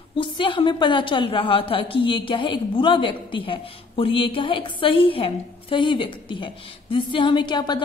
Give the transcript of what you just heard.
उससे हमें पता चल रहा था कि ये क्या है, एक बुरा व्यक्ति है और ये क्या है, एक सही व्यक्ति है, जिससे हमें क्या पता।